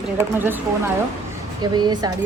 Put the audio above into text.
પ્રેરકનો just phone આવ્યો કે ભાઈ, એ સાડી.